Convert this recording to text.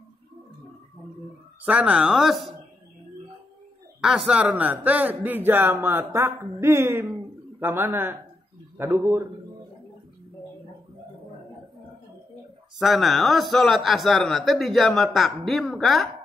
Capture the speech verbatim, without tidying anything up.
Sanaos asarna teh dijama takdim ka mana? Ka duhur. Sanaos salat asarna teh dijama takdim ka.